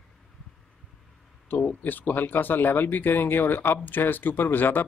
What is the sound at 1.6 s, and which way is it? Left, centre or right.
Speech, left.